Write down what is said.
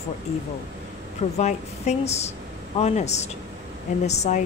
for evil. Provide things honest in the sight.